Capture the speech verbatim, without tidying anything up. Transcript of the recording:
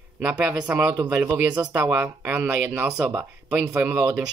Naprawy samolotu we Lwowie została ranna jedna osoba. Poinformował o tym.